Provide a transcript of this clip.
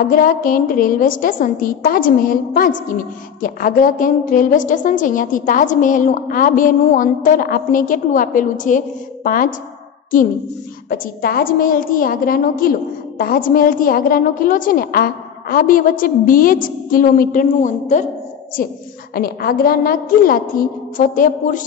Agra cantt railway સ્ટેશનથી તાજમહેલ 5 કિમી. કે આગ્રા cantt railway station છે, અહીંયાથી તાજમહેલનું આ બેનું અંતર આપને કેટલું આપેલું છે? 5 કિમી. પછી તાજમહેલથી આગ્રાનો કિલ્લો, તાજમહેલથી આગ્રાનો કિલ્લો છે ને, આ બે વચ્ચે 2 જ કિલોમીટરનું અંતર છે. અને આગ્રાના કિલ્લાથી ફતેહપુર.